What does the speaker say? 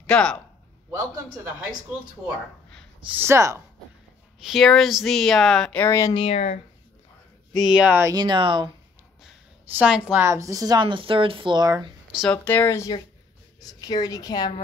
Go. Welcome to the high school tour. So, here is the area near the, science labs. This is on the third floor. So up there is your security camera.